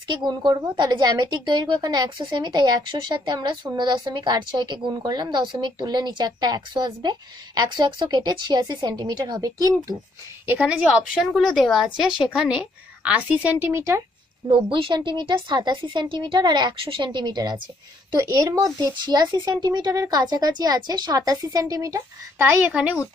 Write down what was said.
কে গুণ করব। তাহলে জ্যামিতিক দৈর্ঘ্য এখানে 100 সেমি, তাই 100-র সাথে আমরা 0.86কে গুণ করলাম, দশমিক তুললে নিচে একটা 100 আসবে, 100 100 কেটে 86 সেন্টিমিটার হবে। কিন্তু এখানে যে অপশানগুলো দেওয়া আছে সেখানে 80 centimetre, 90 centimetre, 87 centimetre আর 100 সেন্টিমিটার আছে। তো এর মধ্যে 86 সেন্টিমিটারের কাছাকাছি আছে 87 সেন্টিমিটার, তাই এখানে।